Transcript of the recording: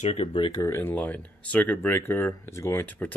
Circuit breaker in line. Circuit breaker is going to protect.